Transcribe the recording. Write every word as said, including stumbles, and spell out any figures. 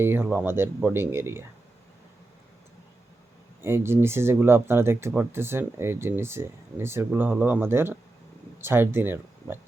এই হলো আমাদের বোর্ডিং এরিয়া। এই যে নিচে যেগুলো আপনারা দেখতে পারতেছেন, এই যে নিচে নিচেরগুলো হলো আমাদের ষাট দিনের বাচ্চা।